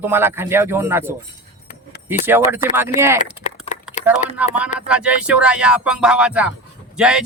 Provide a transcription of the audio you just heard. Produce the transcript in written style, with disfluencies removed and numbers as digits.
तुम्हाला खांद्यावर घेऊन नाचू. ही शेवटची मागणी आहे. सर्वांना मानाचा जय शिवराय या अपंग भावाचा जय.